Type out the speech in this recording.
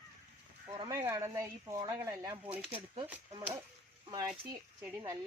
പുറമേ കാണുന്ന ഈ പോളകളെല്ലാം പൊളിച്ചെടുത്ത് നമ്മൾ മാറ്റി ചെടി നല്ല.